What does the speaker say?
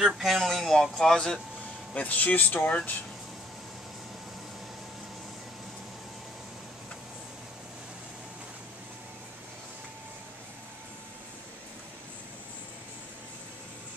Paneling wall closet with shoe storage.